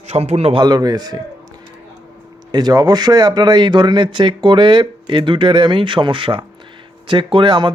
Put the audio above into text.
সম্পূর্ণ ভালো রয়েছে। এই যে অবশ্যই আপনারা এই ধরনের চেক করে, এই দুইটা র্যামেই সমস্যা চেক করে আমাদের।